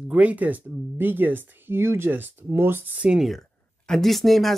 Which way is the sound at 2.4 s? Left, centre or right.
Right.